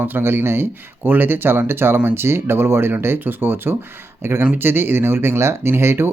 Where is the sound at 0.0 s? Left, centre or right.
Right.